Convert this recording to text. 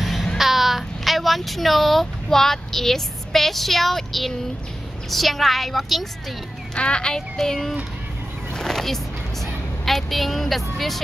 I want to know what is special in Chiang Rai Walking Street. I think the special.